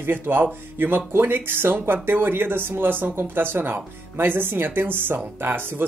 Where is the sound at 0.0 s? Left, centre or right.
Right.